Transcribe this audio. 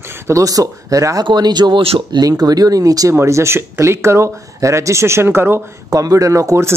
તો દોસ્તો, રાહ કોની જોવો છો? લિંક વિડીયોની નીચે મળી જશે, ક્લિક કરો, રજિસ્ટ્રેશન કરો, કોમ્પ્યુટરનો કોર્સ.